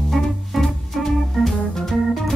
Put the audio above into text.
(no speech)